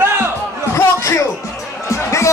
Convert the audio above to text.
Fuck you.